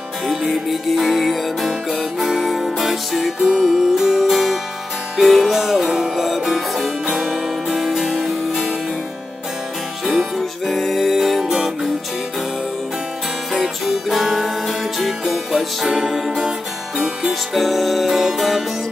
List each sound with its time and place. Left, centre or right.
0.3 s music: centre
5.9 s music: centre
10.0 s music: centre
11.4 s music: centre
13.5 s music: centre